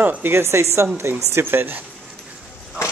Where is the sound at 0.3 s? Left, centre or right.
Right.